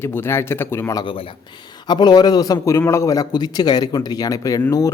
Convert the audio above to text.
ബുധനാഴ്ചത്തെ കുരുമുളക് വില. അപ്പോൾ ഓരോ ദിവസം കുരുമുളക് വില കുതിച്ച് കയറിക്കൊണ്ടിരിക്കുകയാണ്. ഇപ്പോൾ 800.